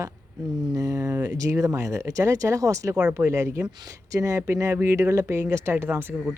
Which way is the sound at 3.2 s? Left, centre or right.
Right.